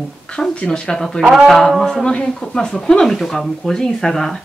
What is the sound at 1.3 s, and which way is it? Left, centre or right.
Speech, centre.